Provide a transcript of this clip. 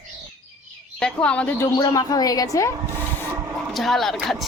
দেখো আমাদের জাম্বুরা মাখা হয়ে গেছে, ঝাল আর খাচ্ছি।